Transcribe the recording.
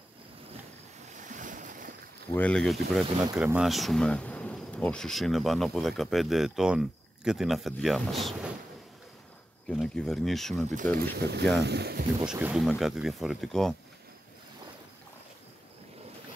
Που έλεγε ότι πρέπει να κρεμάσουμε όσους είναι πάνω από 15 ετών και την αφεντιά μας και να κυβερνήσουν επιτέλους παιδιά, μήπως και δούμε κάτι διαφορετικό.